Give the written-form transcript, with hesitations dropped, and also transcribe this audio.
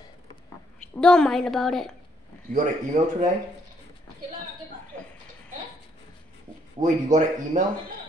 Don't mind about it. You got an email today? Wait, you got an email?